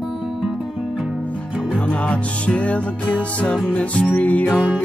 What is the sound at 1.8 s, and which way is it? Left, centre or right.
Music, left.